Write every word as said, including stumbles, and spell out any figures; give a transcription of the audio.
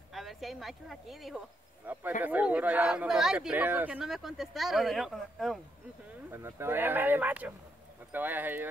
A ver si hay machos aquí, dijo. No, pues de seguro hay unos dos que tres. Dijo, porque no me contestaron. Dijo. Pues no te vayas a ir. Macho. No te vayas a ir.